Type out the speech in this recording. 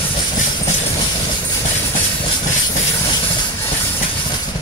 (no speech)